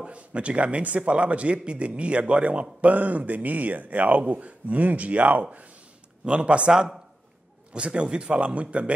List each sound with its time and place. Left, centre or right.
0.0 s a man's voice: right
2.9 s a man's voice: right
6.7 s speech: centre
7.7 s a man's voice: right